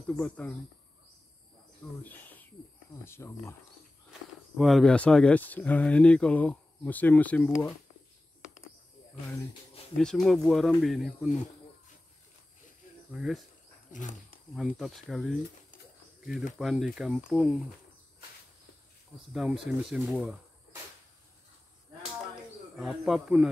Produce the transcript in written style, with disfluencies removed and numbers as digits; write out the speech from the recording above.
Satu batang nih. Oh, Masya Allah. Luar biasa guys. Nah, ini kalau musim-musim buah. Nah, ini semua buah rambi ini penuh. Nah, guys. Nah, mantap sekali kehidupan di kampung sedang musim-musim buah. Apapun.